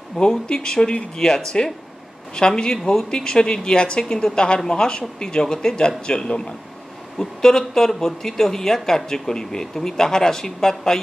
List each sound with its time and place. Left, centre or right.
0.5 s speech: left
4.0 s speech: centre
7.2 s speech: centre